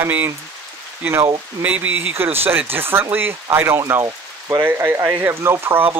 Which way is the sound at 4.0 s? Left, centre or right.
Right.